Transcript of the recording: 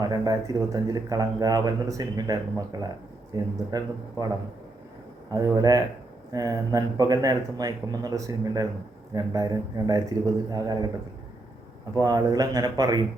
2025 കളങ്കാവൽ എന്നൊരു സിനിമ ഉണ്ടായിരുന്നു മക്കളെ, എന്തുണ്ടായിരുന്നു പടം. അതുപോലെ നൻപകൽ നേരത്ത് മയക്കം എന്നുള്ള സിനിമ ഉണ്ടായിരുന്നു 2020 ആ കാലഘട്ടത്തിൽ. അപ്പോൾ ആളുകളങ്ങനെ പറയും.